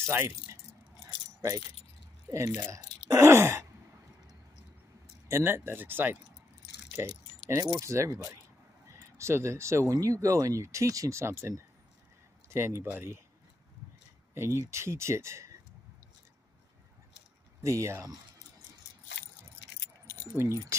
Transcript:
Exciting, right? And that's exciting, okay? And it works with everybody. So when you go and you're teaching something to anybody, and you teach it, when you